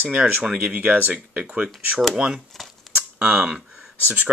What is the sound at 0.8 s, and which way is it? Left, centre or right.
Speech, right.